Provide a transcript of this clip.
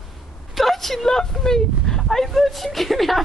Thought you loved me. I thought you could.